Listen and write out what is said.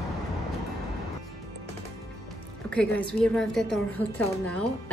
Okay guys, we arrived at our hotel now.